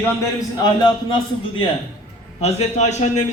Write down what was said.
Peygamberimizin ahlakı nasıldı diye Hazreti Ayşe annemiz.